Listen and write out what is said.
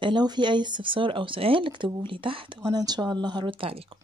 لو في اي استفسار أو سؤال اكتبولي تحت وأنا ان شاء الله هرد عليكم.